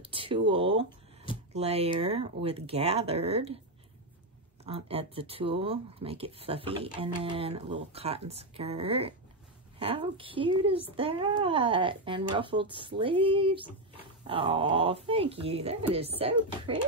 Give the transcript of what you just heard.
Tulle layer with gathered at the tulle, make it fluffy, and then a little cotton skirt. How cute is that? And ruffled sleeves. Oh, thank you. That is so pretty.